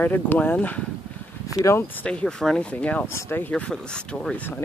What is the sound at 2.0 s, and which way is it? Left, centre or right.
Speech, centre.